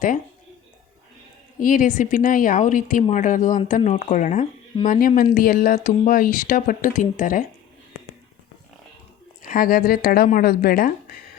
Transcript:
ಈ ರೆಸಿಪಿನ ಯಾವ ರೀತಿ ಮಾಡೋದು ಅಂತ ನೋಡ್ಕೊಳ್ಳೋಣ. ಮನೆ ಮಂದಿ ಎಲ್ಲ ತುಂಬ ಇಷ್ಟಪಟ್ಟು ತಿಂತಾರೆ. ಹಾಗಾದರೆ ತಡ ಮಾಡೋದು ಬೇಡ.